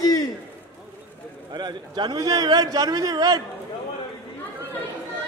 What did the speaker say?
अरे Janhvi ji wait, Janhvi ji wait.